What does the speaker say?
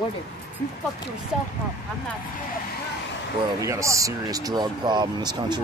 You fucked yourself up. I'm not scared of her. Bro, we got a serious drug problem in this country.